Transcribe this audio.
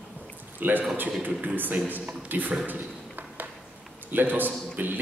Let's continue to do things differently. Let us believe.